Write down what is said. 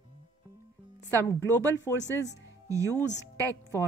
Some global forces use tech for